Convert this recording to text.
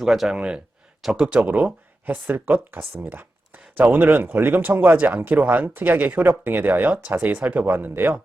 주장을 적극적으로 했을 것 같습니다. 자, 오늘은 권리금 청구하지 않기로 한 특약의 효력 등에 대하여 자세히 살펴보았는데요.